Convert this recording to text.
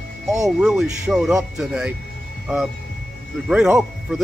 All really showed up today. The great hope for